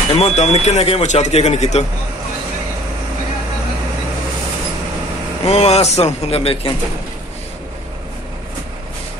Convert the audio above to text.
Én mondtam, hogy nekem bocsánatot kérek a Nikitől. Ó, azt mondja békén.